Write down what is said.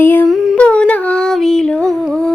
നാവിലോ.